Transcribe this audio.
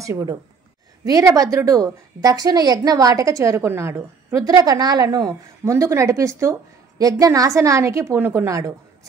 శివుడు. వీరభద్రుడు దక్షిణ యజ్ఞవాటిక చేరుకున్నాడు. రుద్రగణాలను ముందుకు నడిపిస్తూ యజ్ఞనాశనానికి పూనుకున్నాడు.